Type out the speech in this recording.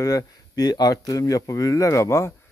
Bir arttırım yapabilirler ama.